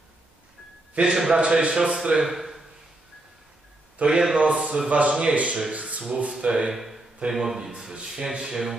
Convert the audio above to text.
Wiecie, bracia i siostry, to jedno z ważniejszych słów tej modlitwy. Święć się.